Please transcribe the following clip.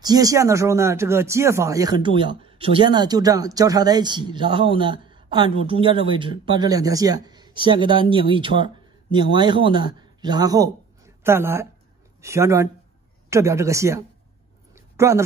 接线的时候呢，这个接法也很重要。首先呢，就这样交叉在一起，然后呢，按住中间这位置，把这两条线先给它拧一圈，拧完以后呢，然后再来旋转这边这个线，转的。